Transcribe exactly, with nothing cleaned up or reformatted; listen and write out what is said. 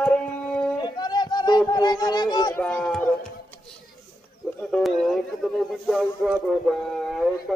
देखेंगे इस बार कितने भी क्या हो जाए।